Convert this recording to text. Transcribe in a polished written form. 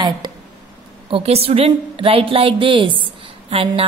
Okay student, write like this. And now.